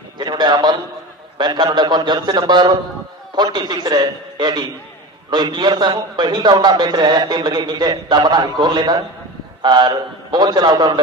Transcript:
जिन्होंने अमल मेनखान उन्हें कौन जर्सी नंबर 46 रे एडी नोई प्लेयर से पहली राउंड मैच रे आया टीम लगे मिटे दामना गोल लेना और बॉल चलाव।